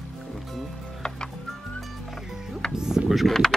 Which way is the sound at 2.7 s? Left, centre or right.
Centre.